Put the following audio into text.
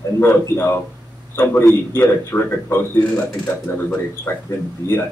And look, you know, he had a terrific postseason. I think that's what everybody expected him to be. And I